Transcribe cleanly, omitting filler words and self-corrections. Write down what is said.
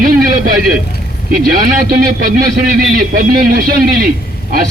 दिलं पाहिजे की ज्यांना तुम्ही पद्मश्री दिली, पद्मभूषण दिली.